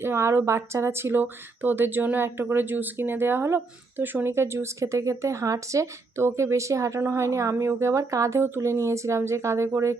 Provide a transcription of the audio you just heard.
আরও বাচ্চারা ছিল, তো ওদের জন্য একটা করে জুস কিনে দেওয়া হলো। তো সোনিকা জুস খেতে খেতে হাঁটছে, তো ওকে বেশি হাঁটানো হয়নি। আমি ওকে আবার কাঁধেও তুলে নিয়েছিলাম যে কাঁধে করে।